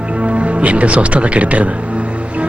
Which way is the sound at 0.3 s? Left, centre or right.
Right.